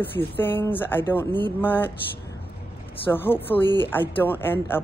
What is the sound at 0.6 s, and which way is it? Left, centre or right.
Speech, centre.